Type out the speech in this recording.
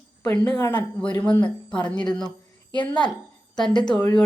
പെണ്ണ് കാണാൻ വരുമെന്ന് പറഞ്ഞിരുന്നു. എന്നാൽ തന്റെ തോഴിയോട്.